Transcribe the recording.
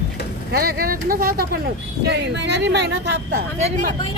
ઘરે ઘરે જ નથી આવતા, પણ શેરીમાં નથી આપતા, શેરીમાં.